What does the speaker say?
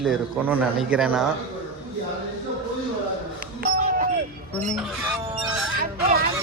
இருக்கும்னு நினைக்கிறேன்னா.